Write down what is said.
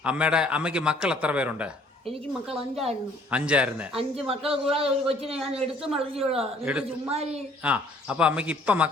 അമ്മയ്ക്ക് മക്കൾ എത്ര പേരുണ്ട്? എനിക്ക് മക്കൾ അഞ്ചായിരുന്നു. അഞ്ചായിരുന്നു. അഞ്ച് മക്കൾ കൂടാതെ ഒരു കൊച്ചിനെ ഞാൻ എടുത്ത് വളർത്തിയോളാം. നിങ്ങൾ ചുമ്മാരി. ആ, അപ്പൊ അമ്മയ്ക്ക് ഇപ്പൊ.